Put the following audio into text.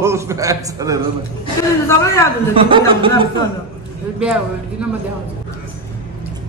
उसको एन्सर हेर न। त्यो सबैलाई याद हुन्छ, तिमी देखाउनु। बिहा हो दिन म देखाउँछु।